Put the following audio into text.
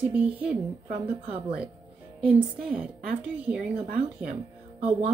To be hidden from the public. Instead, after hearing about him, a